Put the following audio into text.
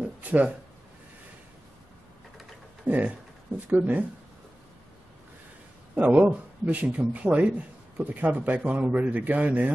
But yeah, that's good now. Oh well, mission complete. Put the cover back on and we're ready to go now.